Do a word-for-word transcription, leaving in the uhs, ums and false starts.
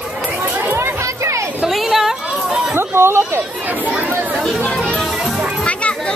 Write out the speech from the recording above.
four hundred. Kalina, look, boo, look it. I got the